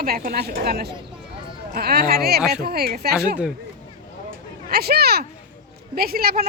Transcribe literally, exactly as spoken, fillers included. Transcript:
এখন আসো, জান আসো। আরে ব্যথা হয়ে গেছে, আসো। আসো তুমি। আসো, বেশি লাফানো।